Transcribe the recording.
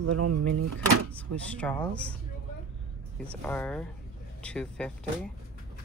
Little mini cups with straws. These are $2.50.